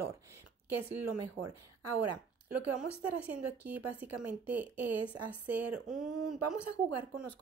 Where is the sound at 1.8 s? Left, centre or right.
Right.